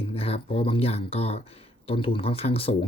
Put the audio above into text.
นะครับ เพราะบางอย่างก็ต้นทุนค่อนข้างสูง